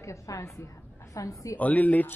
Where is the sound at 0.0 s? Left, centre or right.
Left.